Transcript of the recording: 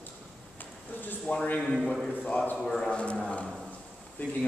I was just wondering what your thoughts were on thinking.